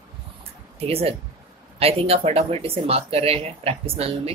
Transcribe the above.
ठीक है sir, I think आप फटाफट इसे मार्क कर रहे हैं प्रैक्टिस मैनुअल में।